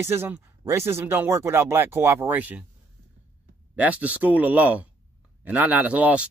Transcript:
Racism don't work without black cooperation. That's the school of law. And I'm not a law